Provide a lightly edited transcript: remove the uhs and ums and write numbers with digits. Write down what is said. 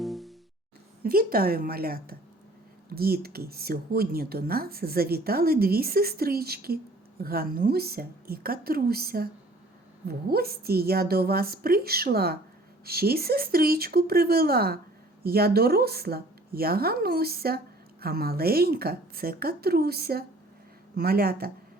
Вітаю, малята! Дітки, сьогодні до нас завітали дві сестрички Гануся і Катруся. В гості я до вас прийшла, ще й сестричку привела. Я доросла, я Гануся, а маленька це Катруся. Малята,